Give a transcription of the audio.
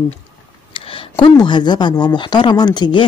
كن مهذبا ومحترما تجاه.